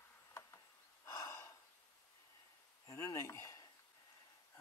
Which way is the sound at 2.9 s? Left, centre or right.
Left.